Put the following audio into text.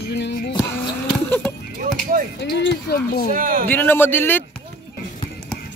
Di na na ma-delete.